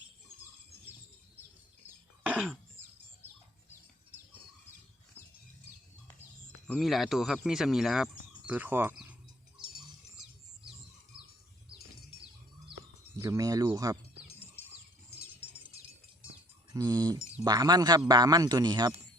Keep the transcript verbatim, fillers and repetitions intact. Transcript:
ผมมีหลายตัวครับ มีสมีแล้วครับ เปิดคอก นี่ก็แม่ลูกครับ นี่บามันครับ บามันตัวนี้ครับ